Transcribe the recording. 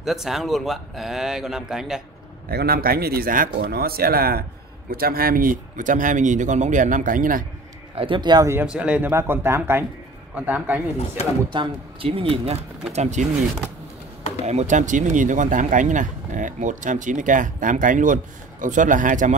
Rất sáng luôn các bạn. Đấy, con 5 cánh đây. Đấy, con 5 cánh này thì giá của nó sẽ là 120.000, 120.000 cho con bóng đèn 5 cánh như này. Đấy, tiếp theo thì em sẽ lên cho bác con 8 cánh. Con 8 cánh này thì sẽ là 190.000 nhá, 190.000. Đấy, 190.000 cho con 8 cánh như này. Đấy, 190k, 8 cánh luôn. Công suất là 200W.